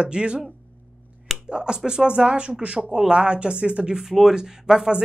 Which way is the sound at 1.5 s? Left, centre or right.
Right.